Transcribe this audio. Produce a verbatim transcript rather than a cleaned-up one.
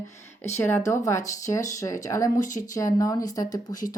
się radować, cieszyć, ale musicie, no niestety puścić.